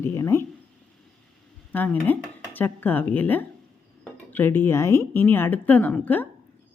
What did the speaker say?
ചെയ്യണേ. അങ്ങനെ ചക്ക അവിയൽ റെഡിയായി. ഇനി അടുത്ത നമുക്ക്